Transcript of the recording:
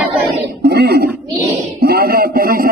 मी माझ्या परिसर.